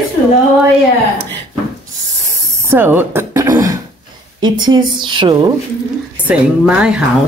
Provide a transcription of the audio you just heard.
Lawyer. So it is true saying my house.